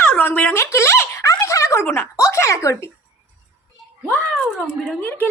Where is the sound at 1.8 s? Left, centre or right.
Left.